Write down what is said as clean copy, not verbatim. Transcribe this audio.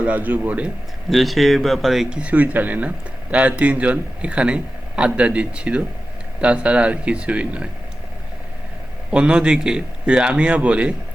রাজু বলে যে সে এ ব্যাপারে কিছুই জানে না, তারা তিনজন এখানে আড্ডা দিচ্ছিল, তাছাড়া আর কিছুই নয়। অন্যদিকে লামিয়া বলে।